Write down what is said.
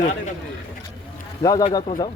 যাও যাও যাও, তোমরা যাও।